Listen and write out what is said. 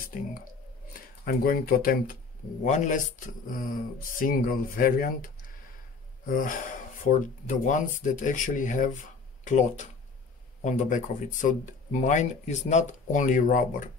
I'm going to attempt one last single variant for the ones that actually have cloth on the back of it. So mine is not only rubber.